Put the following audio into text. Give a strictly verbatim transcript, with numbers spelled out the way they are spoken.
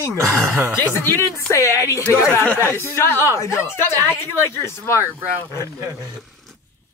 Jason, you didn't say anything about that. Shut up. Stop acting like you're smart, bro.